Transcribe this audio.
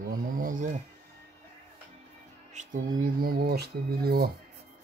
Намазал, чтобы видно было, что белила.